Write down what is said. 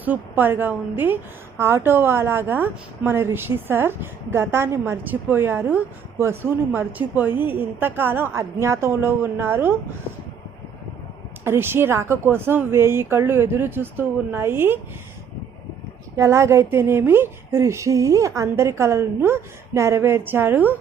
సూపర్గా ఉంది. ఆటోవాలాగా మన రిషి సార్ గతాన్ని మర్చిపోయారు, వసుని మర్చిపోయి ఇంతకాలం అజ్ఞాతంలో ఉన్నారు. రిషి రాక కోసం 1000 కళ్ళు ఎదురు చూస్తూ ఉన్నాయి. ఎలాగైతేనేమి రిషి అందరి కలలను నెరవేర్చాడు.